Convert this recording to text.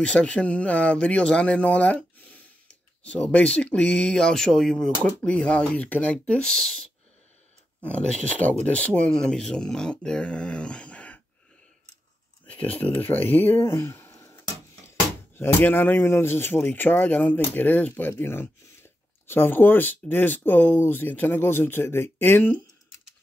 Reception videos on it and all that. So basically, I'll show you real quickly how you connect this. Let's just start with this one. Let me zoom out there. Let's just do this right here. So again, I don't even know this is fully charged. I don't think it is, but you know. So of course, this goes, the antenna goes into the in.